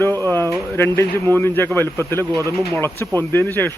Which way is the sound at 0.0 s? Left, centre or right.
Left.